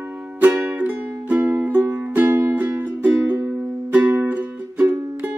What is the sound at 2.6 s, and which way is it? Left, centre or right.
Music, right.